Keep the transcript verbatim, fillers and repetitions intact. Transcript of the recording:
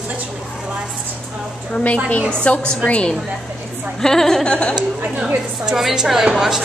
Literally for the last We're making silk screen. It's like I can hear the Do you want me to try like wash it?